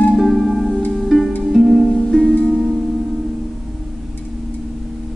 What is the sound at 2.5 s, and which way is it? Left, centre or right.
Music, centre.